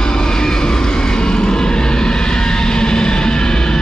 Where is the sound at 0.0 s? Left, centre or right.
Centre.